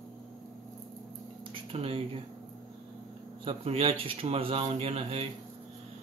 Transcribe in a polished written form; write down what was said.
Čo to nejde? Zapnúť, ja tiež to máš zahondené, hej.